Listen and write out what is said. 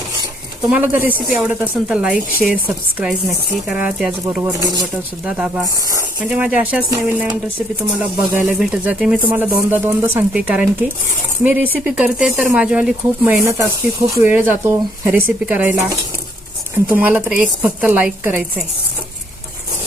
तुम्हाला जर रेसिपी आवडत असेल तर like, share, subscribe नक्की करा. त्याचबरोबर बेल बटनसुद्धा दाबा, म्हणजे माझ्या अशाच नवीन नवीन रेसिपी तुम्हाला बघायला भेटत जाते. मी तुम्हाला दोनदा दोनदा सांगते, कारण की मी रेसिपी करते तर माझ्यावाली खूप मेहनत असते, खूप वेळ जातो रेसिपी करायला आणि तुम्हाला तर एक फक्त लाईक करायचं आहे.